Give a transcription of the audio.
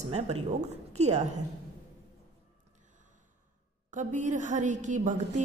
इसमें प्रयोग किया है। कबीर हरि की भक्ति।